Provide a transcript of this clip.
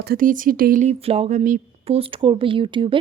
কথা দিয়েছি daily vlog আমি পোস্ট করবো ইউটিউবে।